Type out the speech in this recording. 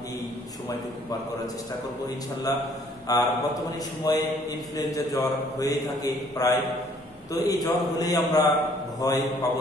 এই সময়টুকু পার করার চেষ্টা করব ইনশাল্লাহ। আর বর্তমানে সময়ে ইনফ্লুয়েঞ্জা জ্বর হয়েই থাকে প্রায়, তো এই জ্বর হলেই আমরা ভয় পাবো।